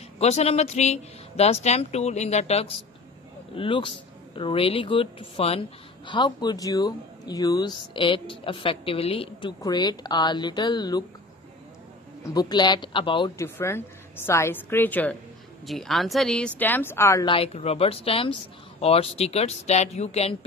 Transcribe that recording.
Question number 3. The stamp tool in the text looks really good fun. How could you use it effectively to create a little booklet about different size creature? Ji, answer is stamps are like rubber stamps or stickers that you can